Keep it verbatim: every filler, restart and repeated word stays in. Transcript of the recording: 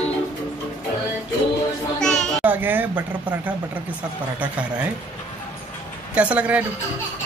आ गया है butter paratha, butter के साथ पराठा खा रहा है। कैसा लग रहा है?